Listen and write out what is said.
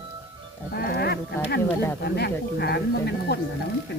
สาธุเด้อลูกค้าเทวดาพระพุทธเจ้าที่ มันเป็นคนนะมันเป็น